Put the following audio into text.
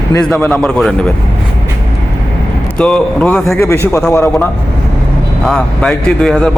নিজ নামে নাম্বার করে নেবেন। তো রোজা থেকে বেশি কথা বাড়াবো না। হ্যাঁ, বাইকটি 2000।